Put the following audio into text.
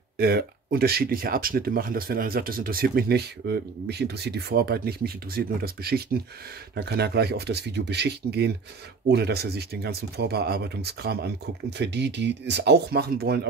Unterschiedliche Abschnitte machen, dass wenn einer sagt, das interessiert mich nicht, mich interessiert die Vorarbeit nicht, mich interessiert nur das Beschichten, dann kann er gleich auf das Video Beschichten gehen, ohne dass er sich den ganzen Vorbearbeitungskram anguckt. Und für die, die es auch machen wollen,